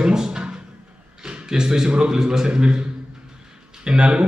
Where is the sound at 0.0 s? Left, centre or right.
Centre.